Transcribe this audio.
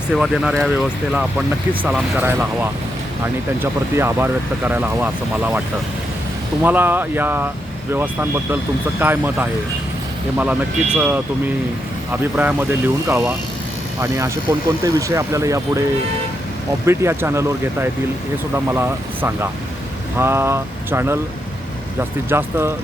सेवा देणाऱ्या व्यवस्थेला आपण नक्कीच सलाम करायला हवा आणि त्यांच्याप्रती आभार व्यक्त करायला हवा असं मला वाटतं. तुम्हाला या व्यवस्थांबद्दल तुमचं काय मत आहे हे मला नक्कीच तुम्ही अभिप्रायामध्ये लिहून कळवा आणि असे कोणकोणते विषय आपल्याला यापुढे ऑफबीट या चॅनलवर घेता येतील हे सुद्धा मला सांगा. हा चॅनल जास्तीत जास्त.